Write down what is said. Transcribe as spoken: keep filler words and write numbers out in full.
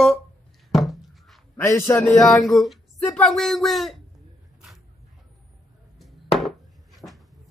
Maisha ni yangu, sipangwingwi.